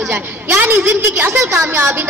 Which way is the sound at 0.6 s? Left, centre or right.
Right.